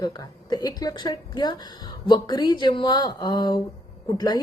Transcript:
काय? तर एक लक्षात घ्या, वक्री जेव्हा कुठलाही